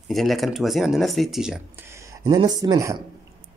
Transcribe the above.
إذا الا كانوا متوازيين عندنا نفس الاتجاه، هنا نفس المنحى.